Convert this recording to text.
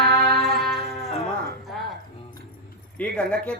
అమ్మా, ఈ గంగకే.